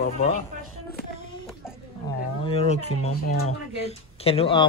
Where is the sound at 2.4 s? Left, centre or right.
Centre.